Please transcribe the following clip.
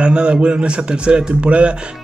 Nada bueno en esta tercera temporada.